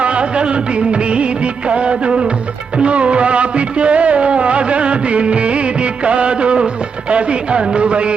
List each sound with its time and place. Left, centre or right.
0.0 s music of bollywood: right
2.7 s music: right
7.1 s music of bollywood: right